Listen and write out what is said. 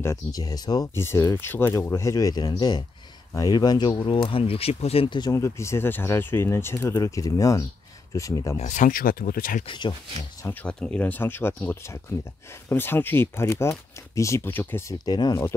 다든지 해서 빛을 추가적으로 해줘야 되는데, 일반적으로 한 60% 정도 빛에서 자랄 수 있는 채소들을 기르면 좋습니다. 상추 같은 것도 잘 크죠. 네, 이런 상추 같은 것도 잘 큽니다. 그럼 상추 이파리가 빛이 부족했을 때는